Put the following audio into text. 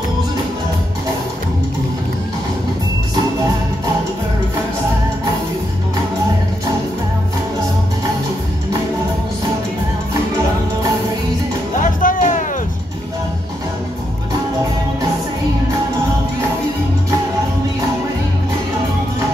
Dajesz, dajesz!